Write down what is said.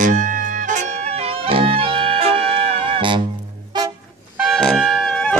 (no speech)